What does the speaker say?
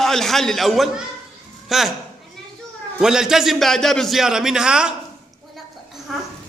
الحل الأول، ها، ونلتزم بآداب الزيارة، منها.